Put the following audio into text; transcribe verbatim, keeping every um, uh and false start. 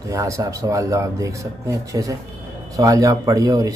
तो यहाँ से आप सवाल जवाब देख सकते हैं, अच्छे से सवाल जवाब पढ़िए और।